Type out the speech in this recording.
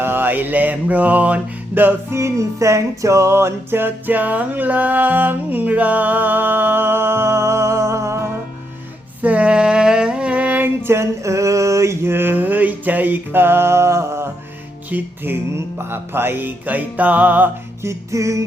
ายแหลมร้อน ดาวสิ้นแสงจรจะจางลางรา แสงจันทร์เอ่ยเย้ยใจข้า คิดถึงป่าไผ่ไกลตา คิดถึง